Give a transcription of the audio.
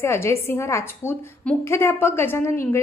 अजयसिंह राजपूत, मुख्याध्यापक गजानन इंगळे.